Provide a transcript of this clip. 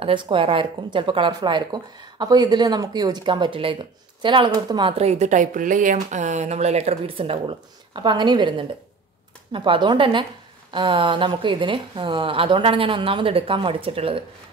അതായത് സ്ക്വയർ ആയിരിക്കും, ചിലപ്പോൾ കളർഫുൾ ആയിരിക്കും. അപ്പോൾ ഇതിൽ നമുക്ക് യോജിക്കാൻ പറ്റില്ല. ഇത് ചില ആളുകൾക്ക് മാത്രമേ ഇത് ടൈപ്പിലുള്ള നമ്മൾ ലെറ്റർ ബീഡ്സ് ഉണ്ടാവുള്ളൂ. അപ്പോൾ അങ്ങനെയും വരുന്നുണ്ട്. അപ്പോൾ അതുകൊണ്ട് തന്നെ നമുക്ക് ഇതിന് അതുകൊണ്ടാണ് ഞാൻ ഒന്നാമത് എടുക്കാൻ മടിച്ചിട്ടുള്ളത്.